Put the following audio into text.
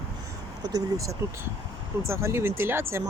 Подивлюся, тут взагалі вентиляція.